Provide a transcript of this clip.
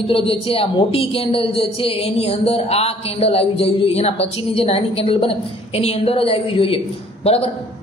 મિત્રો જે છે આ મોટી કેન્ડલ જે છે એની અંદર આ કેન્ડલ આવી જવી જોઈએ, એના પછીની જે નાની કેન્ડલ બને એની અંદર જ આવી જોઈએ, બરાબર.